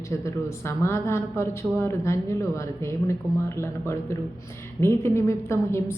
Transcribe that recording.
చెదరు. సమాధానపరచువారు ధన్యులు, వారు దేవుని కుమారులు అనబడుదురు. నీతి నిమిత్తము హింస.